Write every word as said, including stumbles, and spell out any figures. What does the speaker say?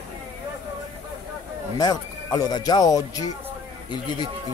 Mer- allora già oggi il, diritto,